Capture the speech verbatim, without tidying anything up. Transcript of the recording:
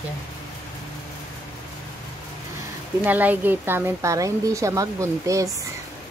Pinaligate namin para hindi siya magbuntis.